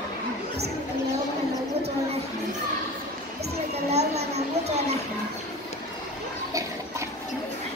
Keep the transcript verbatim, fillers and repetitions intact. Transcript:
باسمك اللهم نموت ونحيا. باسمك اللهم نموت ونحيا.